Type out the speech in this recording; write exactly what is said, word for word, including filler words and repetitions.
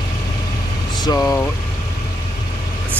So